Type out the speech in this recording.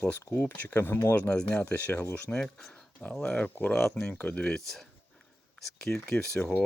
Плоскогубчиками можна зняти ще глушник, але акуратненько, дивіться, скільки всього.